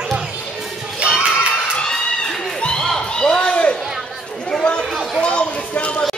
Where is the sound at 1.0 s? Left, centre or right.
Right.